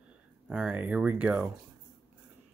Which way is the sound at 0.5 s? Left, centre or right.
Centre.